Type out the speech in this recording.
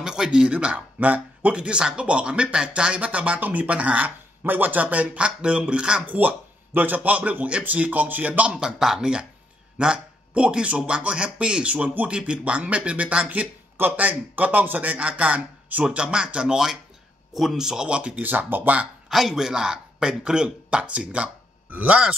ไม่ค่อยดีหรือเปล่านะคุณกิตติศักดิ์ก็บอกไม่แปลกใจรัฐบาลต้องมีปัญหา ไม่ว่าจะเป็นพรรคเดิมหรือข้ามขั้วโดยเฉพาะเรื่องของ FC กองเชียร์ด้อมต่างๆนี่ไง นะผู้ที่สมหวังก็ happy ส่วนผู้ที่ผิดหวังไม่เป็นไปตามคิดก็ต้องแสดงอาการส่วนจะมากจะน้อย คุณสวกิตติศักดิ์บอกว่าให้เวลาเป็นเครื่องตัดสินครับล่า